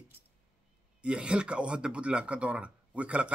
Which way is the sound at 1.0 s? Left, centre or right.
Right.